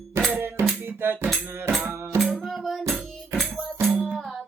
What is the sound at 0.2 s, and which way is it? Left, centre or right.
Music, right.